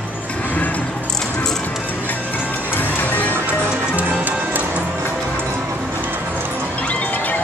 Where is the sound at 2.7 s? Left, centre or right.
Left.